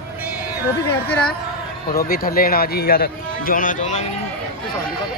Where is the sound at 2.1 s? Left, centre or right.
Left.